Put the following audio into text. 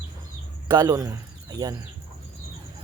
Galon. Ayan.